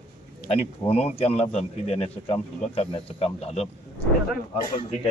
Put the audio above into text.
आणि फोनवरून त्यांना धमकी देण्याचं काम सुद्धा करण्याचं काम झालं. असं जे काही.